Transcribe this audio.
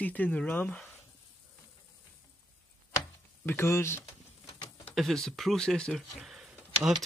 Seating the RAM, because if it's the processor, I have to